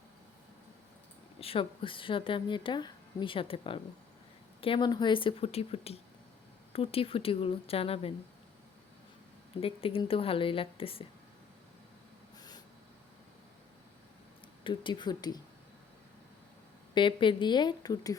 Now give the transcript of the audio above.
সব কিছুর সাথে আমি এটা মিশাতে পারবো। কেমন হয়েছে ফুটি ফুটি টুটি ফুটিগুলো জানাবেন, দেখতে কিন্তু ভালোই লাগতেছে। টুটি ফুটি পেঁপে দিয়ে টুটি।